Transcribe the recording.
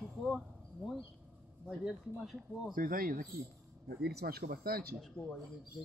Machucou muito, mas ele se machucou. Seu Isaías, aqui. Ele se machucou bastante? Machucou, ele veio.